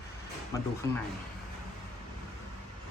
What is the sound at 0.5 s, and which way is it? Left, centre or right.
Speech, centre.